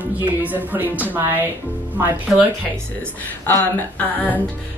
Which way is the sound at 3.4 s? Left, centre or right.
Left.